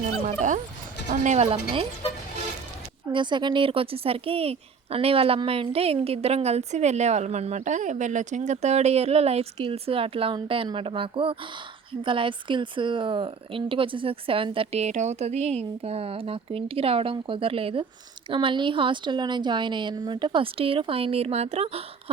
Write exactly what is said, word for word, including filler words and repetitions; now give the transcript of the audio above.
అనమాట అన్నయ్య వాళ్ళ అమ్మాయి. ఇంకా సెకండ్ ఇయర్కి వచ్చేసరికి అన్నయ్య వాళ్ళ అమ్మాయి ఉంటే ఇంక ఇద్దరం కలిసి వెళ్ళేవాళ్ళం అనమాట. వెళ్ళొచ్చు. ఇంకా థర్డ్ ఇయర్లో లైఫ్ స్కిల్స్ అట్లా ఉంటాయన్నమాట మాకు. ఇంకా లైఫ్ స్కిల్స్ ఇంటికి వచ్చేసరికి seven thirty eight అవుతుంది. ఇంకా నాకు ఇంటికి రావడం కుదరలేదు. మళ్ళీ హాస్టల్లోనే జాయిన్ అయ్యాను అనమాట. First year final year మాత్రం.